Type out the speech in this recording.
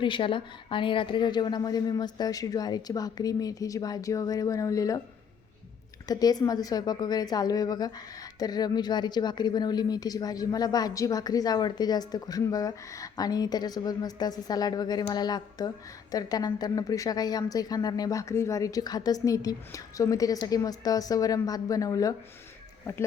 प्रिशाला. आणि रात्रीच्या जेवणामध्ये मी मस्त अशी ज्वारीची भाकरी, मेथीची भाजी वगैरे बनवलेलं. तर तेच माझं स्वयंपाक वगैरे चालू आहे बघा. तर मी ज्वारीची भाकरी बनवली, मेथीची भाजी. मला भाजी भाकरीच आवडते जास्त करून बघा. आणि त्याच्यासोबत मस्त असं सलाड वगैरे मला लागतं. तर त्यानंतर प्रिशा काही आमचंही खाणार नाही, भाकरी ज्वारीची खातच नाही ती. सो मी त्याच्यासाठी मस्त असं वरण भात बनवलं. म्हटलं.